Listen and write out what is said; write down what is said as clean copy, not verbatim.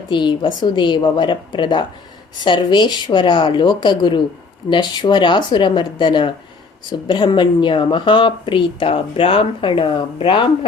Vasudeva ವರಪ್ರದ ಸರ್ವೇಶ್ವರ ಲೋಕಗುರು ನಶ್ವರಾಸುರಮರ್ದನ Subrahmanya ಮಹಾಪ್ರೀತ Brahmana.